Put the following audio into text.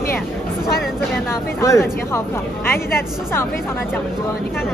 面。四川人这边呢非常热情好客，而且在吃上非常的讲究。你看看。